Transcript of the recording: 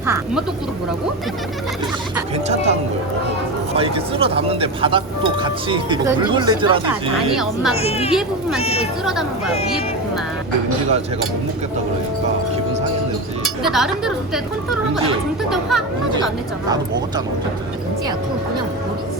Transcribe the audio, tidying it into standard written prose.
엄마 똥꾸도 뭐라고? 괜찮다는 거예요. 먹어도. 막 이렇게 쓸어 담는데 바닥도 같이 막 물걸레질 하듯이. 아니, 엄마 그 위에 부분만 되게 쓸어 담은 거야. 위에 부분만. 근데 은지가 제가 못 먹겠다 그러니까 기분 상했는지. 근데 나름대로 그때 컨트롤한 거 내가 종태 때 화 한마디도 안 냈잖아. 나도 먹었잖아 어쨌든. 은지야, 그건 그냥 버리지.